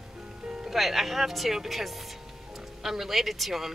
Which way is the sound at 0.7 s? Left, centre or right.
Centre.